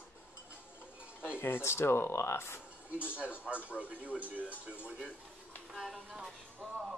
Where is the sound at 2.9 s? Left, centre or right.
Left.